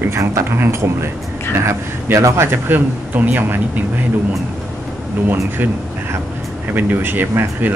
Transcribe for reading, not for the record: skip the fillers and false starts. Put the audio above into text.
เป็นคางตัดค่อนข้างคมเลยนะครับ เดี๋ยวเราก็อาจจะเพิ่มตรงนี้ออกมานิดนึงเพื่อให้ดูมนขึ้นนะครับ ให้เป็น U shape มากขึ้น